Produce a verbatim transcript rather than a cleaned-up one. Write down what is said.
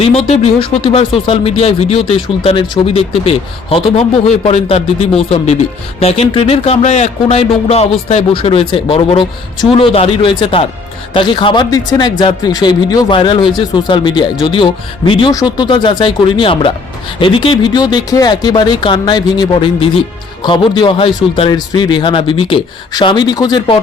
এর মধ্যে বৃহস্পতিবার সোশ্যাল মিডিয়ায় ভিডিওতে সুলতানের ছবি দেখতে পেয়ে হতভম্ব হয়ে পড়েন তার দিদি মৌসুম বিবি। দেখেন, ট্রেনের কামরায় এক কোনায় নোংরা অবস্থায় বসে রয়েছে, বড় বড় চুল ও দাড়ি রয়েছে তার। তাকে খাবার দিচ্ছেন এক যাত্রী। সেই ভিডিও ভাইরাল হয়েছে সোশ্যাল মিডিয়ায়, যদিও ভিডিও সত্যতা যাচাই করিনি আমরা। এদিকে ভিডিও দেখে একেবারে কান্নায় ভেঙে পড়েন দিদি। খবর দেওয়া হয় সুলতানের স্ত্রী রেহানা বিবিকে। স্বামী নিখোঁজের পর।